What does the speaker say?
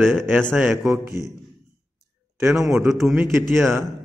SI একক কি? 13 নম্বৰটো, তুমি কেতিয়া